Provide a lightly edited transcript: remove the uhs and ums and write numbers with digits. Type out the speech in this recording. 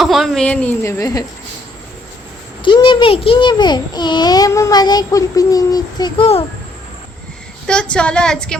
আমার মেয়ে নিয়ে নেবে। কি নেবে কি নেবে? এ আমার মালাই কুলপি নিয়ে নিচ্ছে গো। তো চলো আজকে।